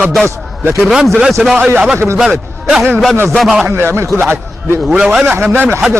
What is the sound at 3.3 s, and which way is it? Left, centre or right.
Speech, centre.